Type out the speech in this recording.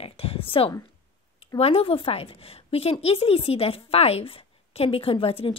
So 1 over 5, we can easily see that 5 can be converted into